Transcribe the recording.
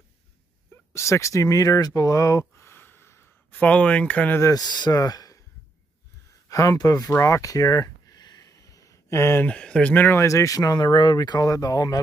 60 meters below, following kind of this hump of rock here. And there's mineralization on the road. We call that the all